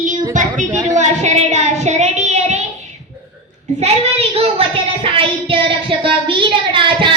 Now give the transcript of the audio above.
ಇಲ್ಲಿ ಉಪಸ್ಥಿತಿರುವ ಶರಣ ಶರಣಿಯರೇ, ಸರ್ವರಿಗೂ ವಚನ ಸಾಹಿತ್ಯ ರಕ್ಷಕ ವೀರಗಣಾಚಾರ್ಯ.